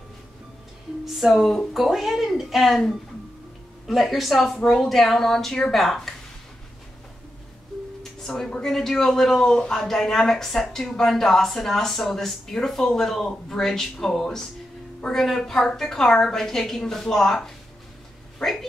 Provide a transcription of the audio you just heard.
So go ahead and let yourself roll down onto your back. So we're going to do a little dynamic Setu Bandhasana, so this beautiful little bridge pose. We're going to park the car by taking the block right